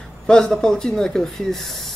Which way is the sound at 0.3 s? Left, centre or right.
Centre.